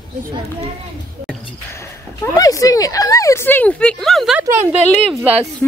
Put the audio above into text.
Am I seeing thing? Mom, that one, the leaves are small.